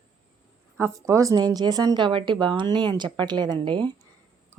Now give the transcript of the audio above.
Of course నేను చేశాను కాబట్టి బాగున్నాయి అని చెప్పట్లేదండి.